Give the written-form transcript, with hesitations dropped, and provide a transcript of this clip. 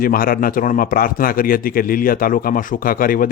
મહારાજના ચરણમાં પ્રાર્થના કરી હતી કે લીલિયા તાલુકામાં સુખાકારી વધે.